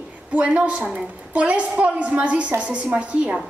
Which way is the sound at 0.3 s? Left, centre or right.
Right.